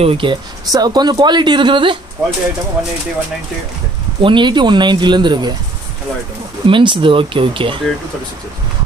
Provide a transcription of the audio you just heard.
Okay sir, கொஞ்சம் quality இருக்கிறது? Quality item 180, 190. 180, 190லேருந்து இருக்குது. எல்லா ஐட்டம். மென்ஸ் இது. Okay okay. 28 to 36.